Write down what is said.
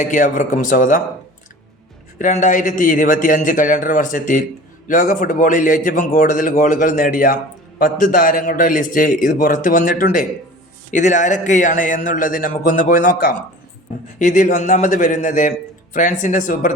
ഏവർക്കും സ്വാഗതം. 2025 കലണ്ടർ വർഷത്തിൽ ലോക ഫുട്ബോളിൽ ഏറ്റവും കൂടുതൽ ഗോളുകൾ നേടിയ 10 താരങ്ങളുടെ ലിസ്റ്റ് ഇത് പുറത്തു വന്നിട്ടുണ്ട്. ഇതിൽ ആരൊക്കെയാണ് എന്നുള്ളത് നമുക്കൊന്ന് പോയി നോക്കാം. ഇതിൽ ഒന്നാമത് വരുന്നത് ഫ്രാൻസിന്റെ സൂപ്പർ.